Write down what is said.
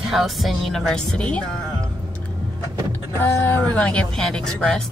Towson University. We're gonna get Panda Express.